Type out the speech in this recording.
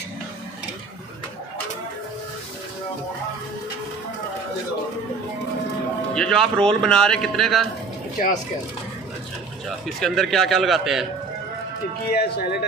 ये जो आप रोल बना रहे कितने का? 50 का। अच्छा, 50। इसके अंदर क्या क्या लगाते हैं? टिक्की है, सैलेड।